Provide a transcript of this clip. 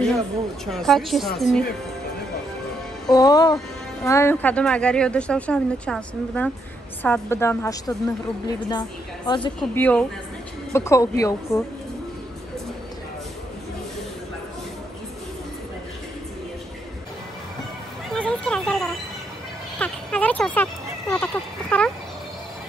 Качественный. О, кадом агар ёд дошта бошам, ино чанд сум будан? 100 будан, 89 рубли будан. Ҳозир ку биё, бико биё ку. Женский размер дора. Так, 1400. Вот такой. Духтаро.